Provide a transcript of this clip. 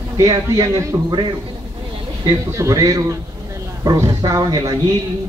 ¿Qué hacían estos obreros? Estos obreros procesaban el añil,